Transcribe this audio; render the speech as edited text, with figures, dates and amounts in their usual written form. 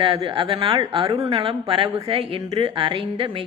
அதனால் அருள் நலம் பரவுக என்று அறைந்த.